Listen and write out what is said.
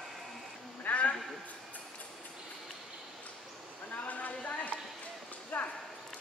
Mana? Mana, mana, Liza, eh? Liza.